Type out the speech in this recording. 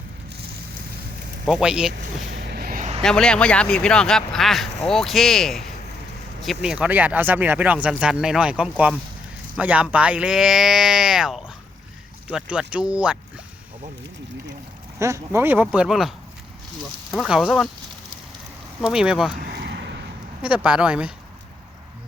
ปกไว้อีก ยามมื้อแลงมายามอีกพี่น้องครับ อ่ะ โอเค คลิปนี้ขออนุญาตเอาซ้ำนี่แหละพี่น้อง สั้นๆ น้อยๆ กลมๆ มายามปลาอีกแล้ว จวดจวดจวด ฮะ บ่มี พอเปิดบ้างเหรอ ให้มันเข้าซะก่อน บ่มีไหมพอ มีแต่ปลาน้อยไหม